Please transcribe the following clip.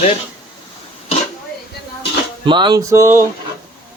মাংস।